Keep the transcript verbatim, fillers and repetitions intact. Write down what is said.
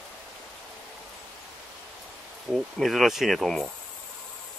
お、珍しいね、トモ。